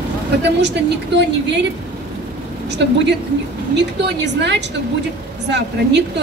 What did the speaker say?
Потому что никто не верит, что будет, никто не знает, что будет завтра. Никто.